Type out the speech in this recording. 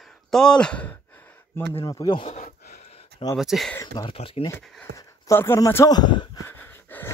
तल मन्दिरमा पुग्यौँ र अब चाहिँ घर फर्किने तर्खरमा छौँ।